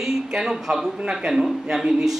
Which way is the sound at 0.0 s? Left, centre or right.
Centre.